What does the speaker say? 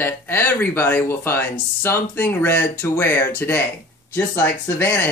That everybody will find something red to wear today, just like Savannah.